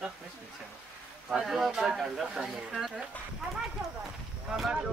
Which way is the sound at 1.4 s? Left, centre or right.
Centre.